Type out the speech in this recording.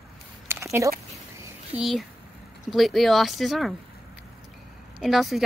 And oh, he completely lost his arm. And also